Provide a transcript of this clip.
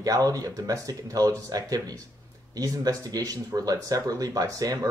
Legality of domestic intelligence activities. These investigations were led separately by Sam.